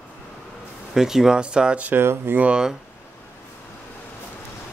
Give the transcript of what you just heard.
Mickey Mouse Chill, you are.